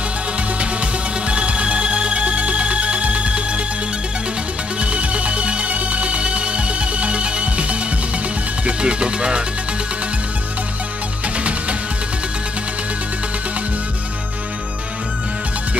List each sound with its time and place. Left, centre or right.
0.6 s music: right
4.7 s music: right
8.6 s speech: right